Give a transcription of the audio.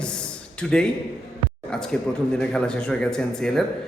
Today. আজকে প্রথম দিনের খেলা শেষ হয়ে গেছে এনসিএল এর।